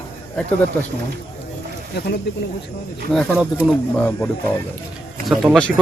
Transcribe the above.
1টা 1:30টার সময়। এখন অবধি কোনো খোঁজ পাওয়া গেছে? না, এখন অবধি কোনো বডি পাওয়া যায়। স্যার, তল্লাশি।